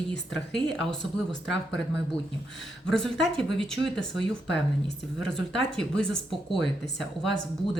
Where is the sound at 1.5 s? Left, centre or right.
Left.